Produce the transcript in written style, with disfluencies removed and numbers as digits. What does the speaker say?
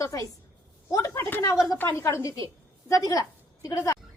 आहेस. पोट फाटकनावर पाणी काढून देते. जा तिकडं, तिकडं जा.